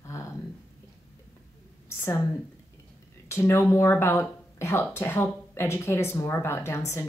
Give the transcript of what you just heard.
To know more about, to help educate us more about Down syndrome.